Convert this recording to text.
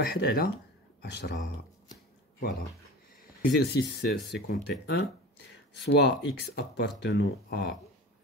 1 على 10. Voilà. Exercice 51. Soit x appartenant à.